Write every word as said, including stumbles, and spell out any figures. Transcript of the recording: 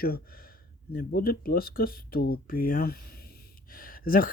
Що не буде плоскостопія.